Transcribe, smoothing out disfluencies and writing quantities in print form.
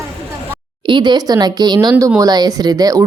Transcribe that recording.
ಈ ದೇವಸ್ಥಾನಕ್ಕೆ ಇನ್ನೊಂದು ಮೂಲ ಹೆಸರಿದೆ.